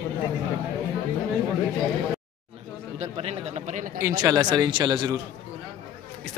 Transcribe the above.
उधर परे न करना, परे न करना। इंशाल्लाह सर, इंशाल्लाह ज़रूर।